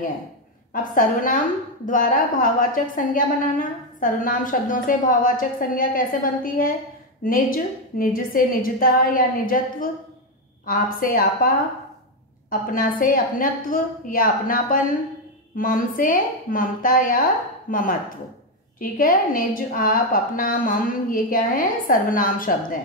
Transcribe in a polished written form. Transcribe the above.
है। अब सर्वनाम द्वारा भाववाचक संज्ञा बनाना। सर्वनाम शब्दों से भाववाचक संज्ञा कैसे बनती है? निज, निज से निजता या निजत्व, आप से आपा, अपना से अपनत्व या अपनापन, मम से ममता या ममत्व। ठीक है, निज, आप, अपना, मम, ये क्या है? सर्वनाम शब्द है।